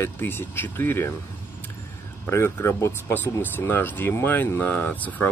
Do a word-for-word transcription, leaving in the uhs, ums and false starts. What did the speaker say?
Тысяч четыре. Проверка работоспособности на эйч ди эм ай, на цифровые.